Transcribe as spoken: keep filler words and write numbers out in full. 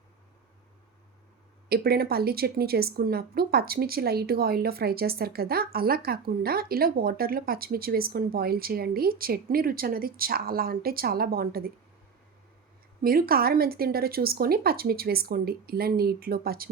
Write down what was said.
ఎప్పుడైనా పల్లీ చట్నీ చేసుకున్నప్పుడు పచ్చిమిర్చి లైట్గా ఆయిల్లో ఫ్రై చేస్తారు కదా, అలా కాకుండా ఇలా వాటర్లో పచ్చిమిర్చి వేసుకొని బాయిల్ చేయండి. చట్నీ రుచి అనేది చాలా అంటే చాలా బాగుంటుంది. మీరు కారం ఎంత తింటారో చూసుకొని పచ్చిమిర్చి వేసుకోండి. ఇలా నీటిలో పచ్చిమిర్చి.